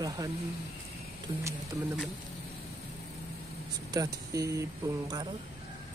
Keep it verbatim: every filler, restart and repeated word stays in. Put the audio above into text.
Lahan dulu ya teman-teman, sudah dibongkar.